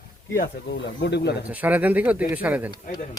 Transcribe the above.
কি আছে গরুগুলার বডিগুলো। আচ্ছা, সরে দেন দেখি, ওদিকে সরে দেন। এই দেখেন।